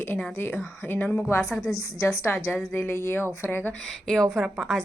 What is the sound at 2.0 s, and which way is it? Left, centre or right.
A woman's voice, left.